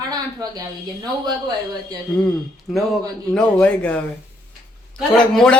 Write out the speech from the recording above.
8:30 વાગે આવી ગયા, 9 વાગવા આવ્યા અત્યારે. 9 વાગ્યા હવે. થોડાક મોડા.